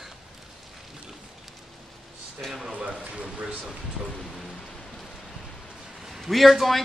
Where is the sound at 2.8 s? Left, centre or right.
Right.